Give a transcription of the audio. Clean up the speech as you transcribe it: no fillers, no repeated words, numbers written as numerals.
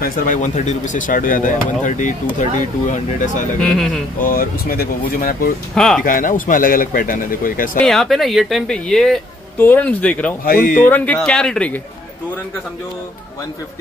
Sir भाई 130 rupees से start हो जाता है, 130, 230, 200 ऐसा अलग है। और उसमें देखो वो जो मैंने आपको दिखाया ना, उसमें अलग अलग पैटर्न है। देखो एक ऐसा यहाँ पे ना ये टाइम पे ये तोरण देख रहा हूँ, उन तोरण के क्या रेट रहेंगे? तोरण का समझो 150।